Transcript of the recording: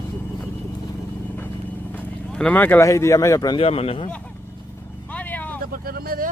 Nada más que la Heidi ya medio aprendió a manejar. ¿Por qué no me deja?